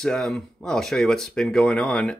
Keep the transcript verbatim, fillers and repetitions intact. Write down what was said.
Um, well, I'll show you what's been going on.